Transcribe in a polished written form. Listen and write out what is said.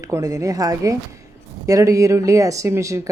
ಇಟ್ಕೊಂಡಿದ್ದೀನಿ. ಹಾಗೆ 2 ಈರುಳ್ಳಿ, ಹಸಿಮೆಣ್ಸಿನ್ಕಾಯಿ.